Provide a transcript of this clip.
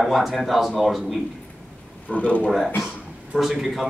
I want $10,000 a week for BillboardX. Person could come